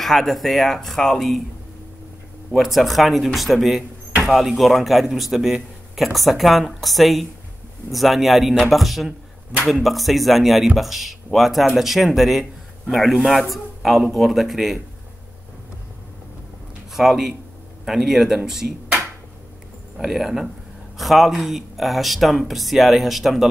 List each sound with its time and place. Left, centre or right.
0.0 s a man's voice: centre
2.5 s a man's voice: centre
16.9 s a man's voice: centre
20.0 s a man's voice: centre